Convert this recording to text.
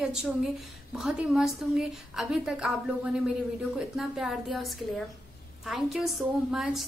अच्छे होंगे, बहुत ही मस्त होंगे। अभी तक आप लोगों ने मेरे वीडियो को इतना प्यार दिया, उसके लिए thank you so much.